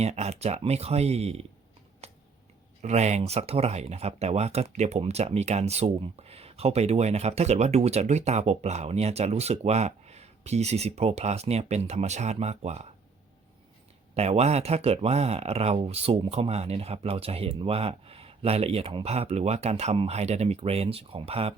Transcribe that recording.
เนี่ยอาจจะไม่ค่อย แรงสักเท่าไหร่นะครับ แต่ว่าก็เดี๋ยวผมจะมีการซูมเข้าไปด้วยนะครับ ถ้าเกิดว่าดูจากด้วยตาเปล่าๆเนี่ยจะรู้สึกว่า P40 Pro Plus เนี่ยเป็นธรรมชาติมากกว่า แต่ว่าถ้าเกิดว่าเราซูมเข้ามาเนี่ยนะครับ เราจะเห็นว่ารายละเอียดของภาพหรือว่าการทำ High Dynamic Range ของภาพ